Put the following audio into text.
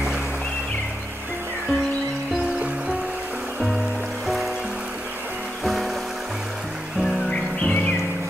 (no speech)